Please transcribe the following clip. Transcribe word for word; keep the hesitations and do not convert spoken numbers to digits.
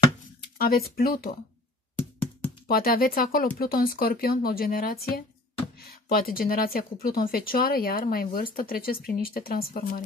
Aveți Pluto. Poate aveți acolo Pluto în Scorpion, o generație. Poate generația cu Pluto în Fecioară, iar mai în vârstă treceți prin niște transformări.